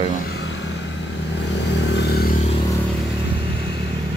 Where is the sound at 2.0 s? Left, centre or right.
Left.